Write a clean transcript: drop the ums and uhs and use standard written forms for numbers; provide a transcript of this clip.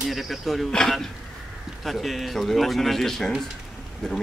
Din repertoriu la toate So the old musicians, the